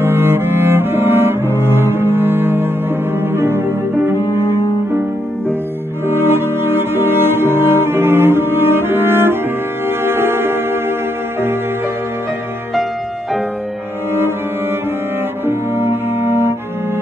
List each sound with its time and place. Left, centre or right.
0.0 s cello: right
3.2 s music: right
6.0 s music: right
15.4 s cello: right